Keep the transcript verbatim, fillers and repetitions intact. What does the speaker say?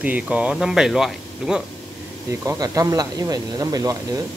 Thì có năm bảy loại đúng không ạ? Thì có cả trăm loại như vậy là năm bảy loại nữa.